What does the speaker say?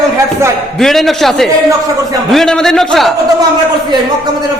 Head side. দুইটাই নকশা আছে। এই নকশা করছি আমরা। দুইটার মধ্যে নকশা। সর্বপ্রথম আমরা করছি এই মক্কা মদিনা।